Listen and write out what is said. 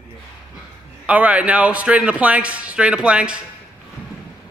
All right, now straight into planks, straight into planks.